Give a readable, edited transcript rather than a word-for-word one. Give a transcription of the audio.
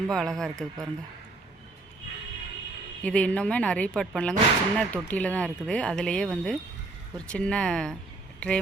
ரொம்ப அழகாக இருக்குது பாருங்கள். இது இன்னுமே நான் ரீபாட் பண்ணலங்க, ஒரு சின்ன தொட்டியில் தான் இருக்குது. அதுலேயே வந்து ஒரு சின்ன ட்ரே.